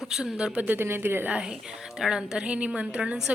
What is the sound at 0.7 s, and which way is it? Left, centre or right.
Speech, right.